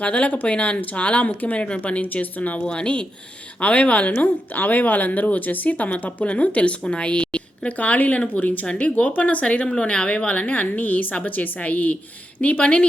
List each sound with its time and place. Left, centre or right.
0.0 s a woman's voice: left